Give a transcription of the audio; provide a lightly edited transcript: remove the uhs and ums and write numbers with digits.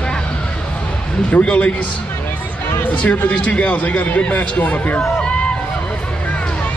Here we go, ladies. Let's hear it for these two gals. They got a good match going up here.